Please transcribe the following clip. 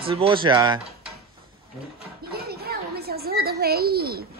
直播起来。你看，你看，我们小时候的回忆。